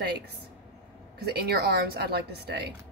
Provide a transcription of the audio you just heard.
Mistakes. Because in your arms I'd like to stay.